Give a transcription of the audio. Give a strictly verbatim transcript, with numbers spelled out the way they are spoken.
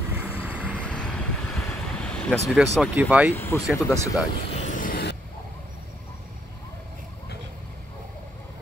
Nessa direção aqui vai para o centro da cidade.